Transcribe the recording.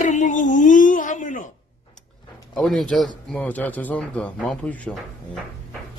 물고 우 하면은. 아버님, 제가 죄송합니다. 마음 푸십시오. 예.